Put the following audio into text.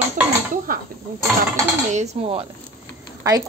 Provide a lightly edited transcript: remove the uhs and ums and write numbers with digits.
Muito rápido, muito rápido mesmo, olha. Aí,